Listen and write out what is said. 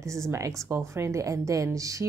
This is my ex-girlfriend, and then she